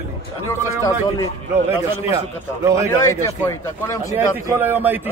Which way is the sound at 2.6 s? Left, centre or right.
Centre.